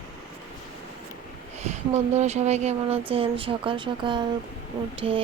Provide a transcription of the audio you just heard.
বন্ধুরা সবাই কেমন আছেন? সকাল সকাল উঠে।